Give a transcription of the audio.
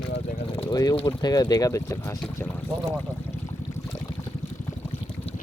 ওই উপর থেকে দেখা যাচ্ছে ভাসিচ্ছে মাছ। বড় মাছ আছে।